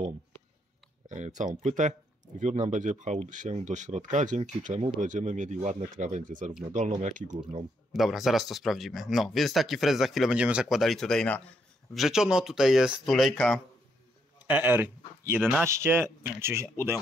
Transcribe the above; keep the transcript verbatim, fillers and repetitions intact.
Całą płytę. Wiór nam będzie pchał się do środka, dzięki czemu będziemy mieli ładne krawędzie, zarówno dolną, jak i górną. Dobra, zaraz to sprawdzimy. No, więc taki frez za chwilę będziemy zakładali tutaj na wrzeciono. Tutaj jest tulejka E R jedenaście. Nie wiem, czy się uda ją